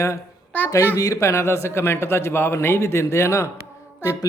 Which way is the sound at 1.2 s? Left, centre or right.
Left.